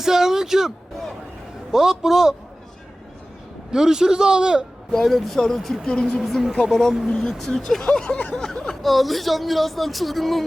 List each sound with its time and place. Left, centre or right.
0.0 s speech: centre
1.7 s a man's voice: centre
3.7 s a man's voice: centre
5.0 s speech: centre
5.8 s a woman's voice: left
6.1 s speech: centre
7.9 s a woman's voice: left
8.8 s speech: centre